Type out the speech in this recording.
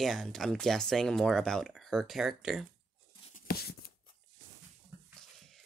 And I'm guessing more about her character.